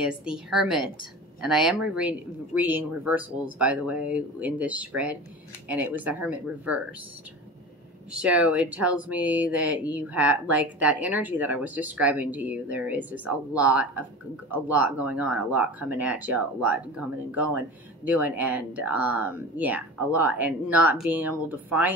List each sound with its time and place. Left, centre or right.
0.0 s speech: centre
8.1 s speech: centre